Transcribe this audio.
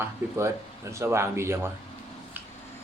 พี่เฟิร์สมันสว่างดีจังวะ